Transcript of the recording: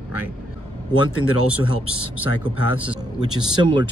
Right? One thing that also helps psychopaths, which is similar to